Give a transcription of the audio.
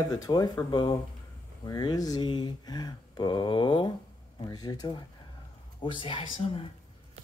The toy for Bo. Where is he? Bo, where's your toy? Oh, say hi, Summer.